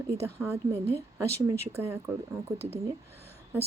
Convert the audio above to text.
ಇದು ಆದಮೇಲೆ ಹಸಿಮೆಣ್ಸಿನ್ಕಾಯಿ ಹಾಕೋತಿದ್ದೀನಿ.